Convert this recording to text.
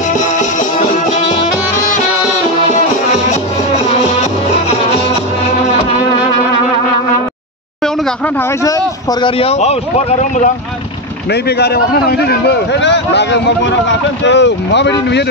बेयावनो गाखोनानै थांनायसै सुपार गारियाव। औ सुपार गारियाव मोजां। नैबे गारियाव गाखोनानै थांसै जोंबो। औ माबायदि नुयो।